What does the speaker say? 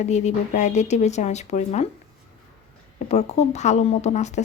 দিয়ে দিব প্রায় 1.5 টেবিল চামচ পরিমাণ। এরপর খুব ভালো মতন আস্তে